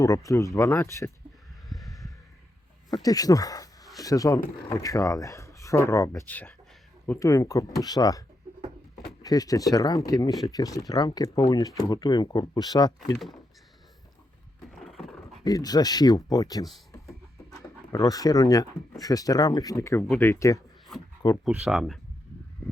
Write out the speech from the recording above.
Плюс 12. Фактично сезон почали. Що робиться? Готуємо корпуса. Чистяться рамки, Міша чистить рамки повністю, готуємо корпуса під засів потім. Розширення шестирамочників буде йти корпусами.